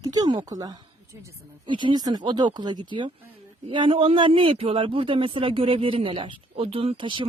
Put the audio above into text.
Gidiyor mu okula? Üçüncü sınıf. Üçüncü sınıf, o da okula gidiyor. Yani onlar ne yapıyorlar? Burada mesela görevleri neler? Odun taşıma.